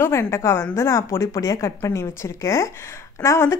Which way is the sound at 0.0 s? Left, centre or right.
Left.